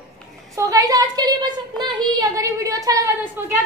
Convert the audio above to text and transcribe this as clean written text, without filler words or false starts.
So guys आज के लिए बस इतना ही। अगर ये वीडियो अच्छा लगा तो इसको क्या।